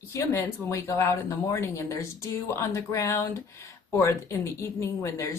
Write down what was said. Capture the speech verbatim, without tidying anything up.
humans, when we go out in the morning and there's dew on the ground, or in the evening when there's